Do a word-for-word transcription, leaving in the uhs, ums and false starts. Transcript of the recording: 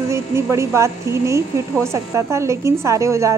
इतनी बड़ी बात थी नहीं, फिट हो सकता था, लेकिन सारे औजार।